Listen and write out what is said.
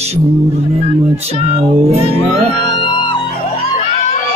शोर न मचाओ वरना।